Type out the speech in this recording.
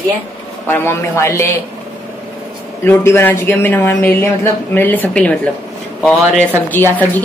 है। और मम्मी हमारे लिए रोटी बना चुकी है, मम्मी ने हमारे मेरे लिए मतलब मेरे लिए सबके लिए मतलब। और सब्जी, आज सब्जी।